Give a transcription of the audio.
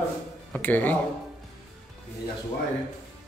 Ok. Tiene ya su aire.